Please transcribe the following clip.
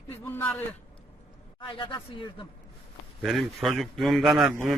Biz bunları. Yaylada sıyırdım. Benim çocukluğumdan bunu.